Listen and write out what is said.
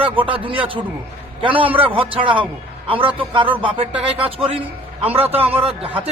গোটা দুনিয়া ছুটবো, কেন আমরা ঘর ছাড়া হব? আমরা তো কারোর বাপের টাকায় কাজ করিনি, আমরা তো আমরা হাতে।